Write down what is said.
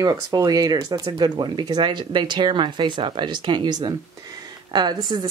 Exfoliators. That's a good one because they tear my face up. I just can't use them. This is the